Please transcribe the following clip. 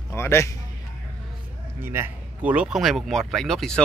Đó, đây. Nhìn này, cua lốp không hề mục mọt, rãnh lốp thì sâu.